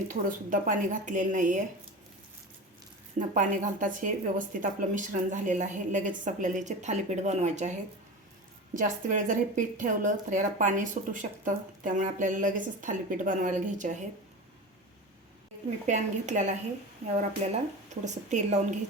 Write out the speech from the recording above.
थोडंसुद्धा पाणी घातलेलं नाही आहे. न पाणी घालताच हे व्यवस्थित आपलं मिश्रण झालेलं आहे. लगेचच आपल्याला याचे थालीपीठ बनवायचे आहेत. जास्त वेळ जर हे पीठ ठेवलं तर याला पाणी सुटू शकतं, त्यामुळे आपल्याला लगेचच थालीपीठ बनवायला घ्यायचे आहेत. मी पॅन घेतलेला आहे, यावर आपल्याला थोडंसं तेल लावून घ्यायचं.